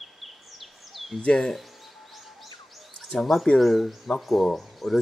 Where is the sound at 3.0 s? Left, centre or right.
Centre.